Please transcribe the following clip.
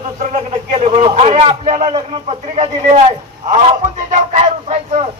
दुसरं लग्न केलं बरोबर. अरे, आपल्याला लग्न पत्रिका दिली आहे, आपण त्याच्यावर काय रुसायचं?